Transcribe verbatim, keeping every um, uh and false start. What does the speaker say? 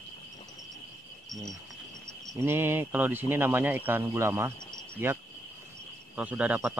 Nih. Ini kalau di sini namanya ikan gulama. Dia kalau sudah dapat